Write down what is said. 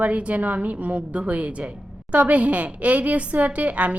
যেন আমি মুগ্ধ হয়ে যাই। তবে হ্যাঁ, এই রিসোর্টে আমি